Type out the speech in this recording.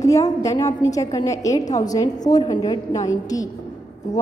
लिया। Then आपने check करना है 8490।